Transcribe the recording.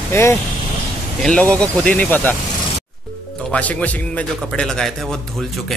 इन लोगों को खुद ही नहीं पता। तो वॉशिंग मशीन में जो कपड़े लगाए थे वो धुल चुके।